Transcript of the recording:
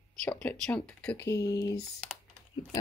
Chocolate chunk cookies.